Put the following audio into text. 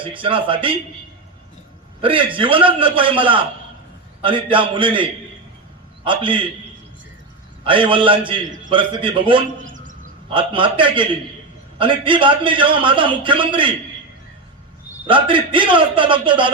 शिक्षणासाठी तर हे जीवनच नको आहे मला. आणि त्या मुलीने आपली आई वडिलांची परिस्थिती बघून आत्महत्या केली. आणि ती बातमी जेव्हा माझा मुख्यमंत्री रात्री 3 वाजता बघतो, दादा.